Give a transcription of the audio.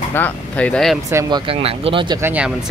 Đó, thì để em xem qua cân nặng của nó cho cả nhà mình.